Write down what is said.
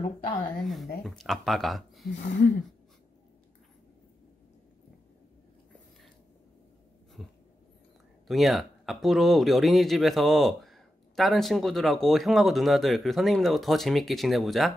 록다운 안 했는데. 아빠가. 동이야, 앞으로 우리 어린이집에서 다른 친구들하고 형하고 누나들 그리고 선생님들하고 더 재밌게 지내보자.